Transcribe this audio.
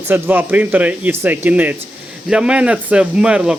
Це два принтери і все, кінець. Для мене це вмерло.